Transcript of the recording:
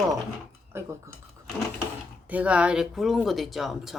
아이고, 대가 이렇게 굵은 것도 있죠. 엄청.